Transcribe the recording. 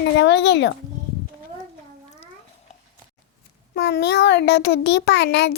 पाण्याजवळ गेलो. मम्मी ओरडत होती पाण्यात.